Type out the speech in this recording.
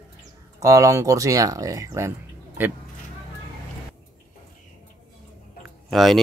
Kolong kursinya, keren. Sip. Nah, ini.